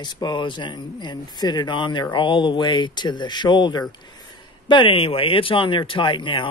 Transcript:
I suppose, and fit it on there all the way to the shoulder. But anyway, it's on there tight now.